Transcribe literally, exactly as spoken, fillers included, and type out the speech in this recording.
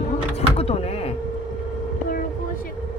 어? 자꾸 도네. 돌고 싶.